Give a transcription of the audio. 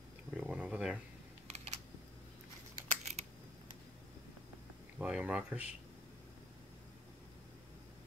The real one over there. Volume rockers.